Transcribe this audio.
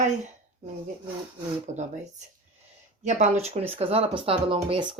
Мені подобається. Я баночку не сказала, поставила в миску.